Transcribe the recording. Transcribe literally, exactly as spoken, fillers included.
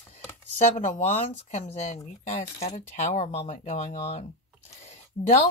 Seven of Wands comes in. You guys got a tower moment going on. Don't.